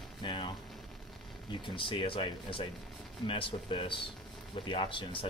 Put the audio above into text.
Now you can see as I mess with this, with the oxygen.